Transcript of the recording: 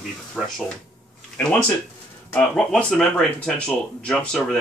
Be the threshold. And once the membrane potential jumps over that